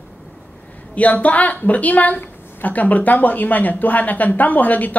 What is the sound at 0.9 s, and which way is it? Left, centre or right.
A woman's voice, left.